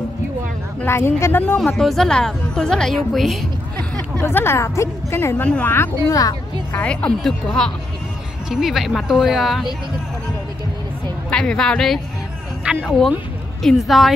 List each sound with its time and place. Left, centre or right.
0.8 s a woman's voice: left
1.8 s a woman's voice: centre
4.2 s a woman's voice: left
6.0 s a woman's voice: left
6.7 s a woman's voice: centre
8.5 s a woman's voice: centre
11.2 s a woman's voice: centre
12.7 s speech: centre
13.6 s a woman's voice: centre